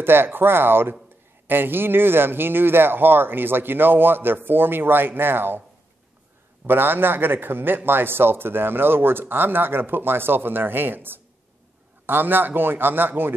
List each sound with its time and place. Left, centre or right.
0.0 s a man's voice: right
6.6 s a man's voice: right